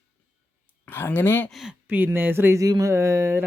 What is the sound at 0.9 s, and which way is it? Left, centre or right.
Speech, left.